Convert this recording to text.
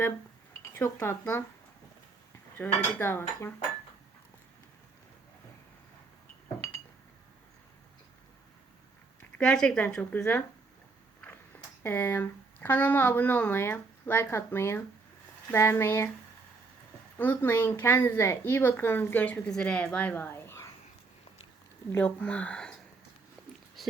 Çok tatlı. Şöyle bir daha bakayım. Gerçekten çok güzel. Kanalıma abone olmayı, like atmayı, beğenmeyi unutmayın. Kendinize iyi bakın. Görüşmek üzere. Bay bay. Lokma.